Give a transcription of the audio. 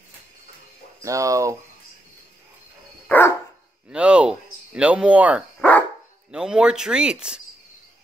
No. No. No more. No more treats.